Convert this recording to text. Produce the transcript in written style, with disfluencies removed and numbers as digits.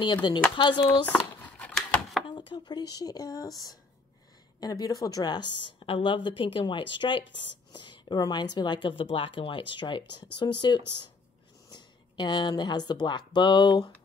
Any of the new puzzles. And look how pretty she is. In a beautiful dress. I love the pink and white stripes. It reminds me like of the black and white striped swimsuits. And it has the black bow.